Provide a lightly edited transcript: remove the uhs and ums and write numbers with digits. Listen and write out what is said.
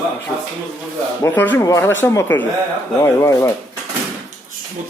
Kaskımız burada. Motorcu mu bu arkadaşlar, motorcu? He, Vay vay vay. Şu.